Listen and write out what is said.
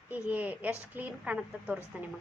ಈಗ ಎಷ್ಟು ಕ್ಲೀನ್ ಕಾಣುತ್ತೆ ತೋರಿಸ್ತೇನೆ ನಿಮಗೆ.